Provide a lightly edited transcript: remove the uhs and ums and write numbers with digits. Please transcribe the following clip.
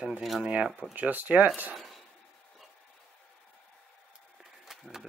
Anything on the output just yet. A bit